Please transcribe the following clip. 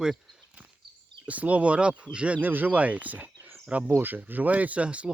Слово раб вже не вживається. Раб Божий. Вживається слово.